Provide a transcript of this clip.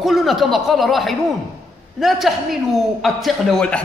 كلنا كما قال راحلون، لا تحملوا الثقل والأحمال.